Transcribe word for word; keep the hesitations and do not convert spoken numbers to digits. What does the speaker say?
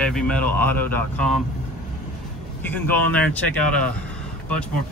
Heavy metal auto dot com. You can go on there and check out a bunch more.